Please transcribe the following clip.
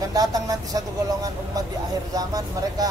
Akan datang nanti satu golongan umat di akhir zaman, mereka